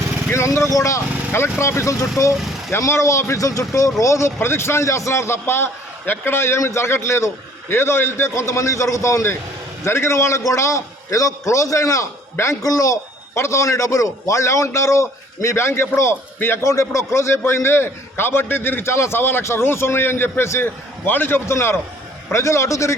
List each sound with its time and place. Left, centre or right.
0.3 s a man's voice: left